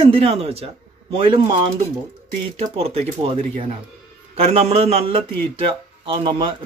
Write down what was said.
എന്തിനാന്ന് വെച്ചാൽ മുയൽ മാന്തുമ്പോൾ തീറ്റ പുറത്തേക്ക് പോകാതിരിക്കാനാണ്. കാരണം നമ്മൾ നല്ല തീറ്റ നമ്മൾ